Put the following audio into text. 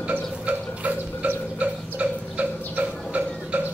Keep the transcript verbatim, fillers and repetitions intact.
(no speech)